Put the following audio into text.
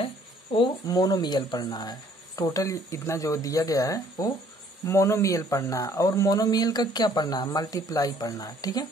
वो मोनोमियल पढ़ना है। टोटल इतना जो दिया गया है वो मोनोमियल पढ़ना है। और मोनोमियल का क्या पढ़ना है, मल्टीप्लाई पढ़ना है, ठीक है।